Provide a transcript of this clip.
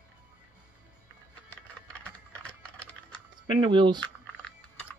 Spin the wheels.